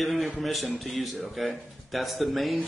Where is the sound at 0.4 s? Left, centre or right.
Centre.